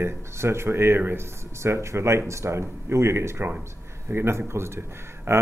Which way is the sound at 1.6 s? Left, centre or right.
Right.